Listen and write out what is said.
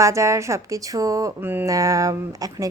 বাজার সব কিছু এখন।